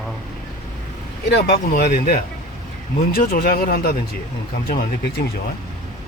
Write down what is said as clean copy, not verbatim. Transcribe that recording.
이래 바꿔 놓아야 되는데 먼저 조작을 한다든지 감점 안 돼, 100점이죠.